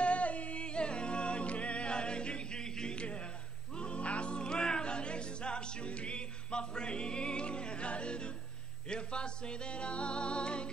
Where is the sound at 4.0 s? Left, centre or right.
Left.